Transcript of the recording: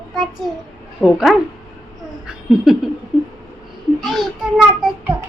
हो का? इथं नाटक.